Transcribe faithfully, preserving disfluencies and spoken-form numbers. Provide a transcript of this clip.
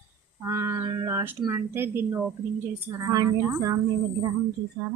Last month దీన్ని opening చేశారు. ఆంజనేయ స్వామి విగ్రహం చూసారా?